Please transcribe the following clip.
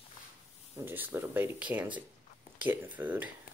And just little bitty cans of kitten food.